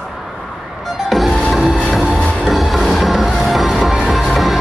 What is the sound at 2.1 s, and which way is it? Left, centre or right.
Music, left.